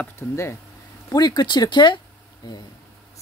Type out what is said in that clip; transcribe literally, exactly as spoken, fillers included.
붙은데 뿌리 끝이 이렇게 예,